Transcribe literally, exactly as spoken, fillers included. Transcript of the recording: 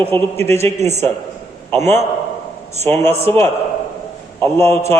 Olup gidecek insan. Ama sonrası var. Allahu.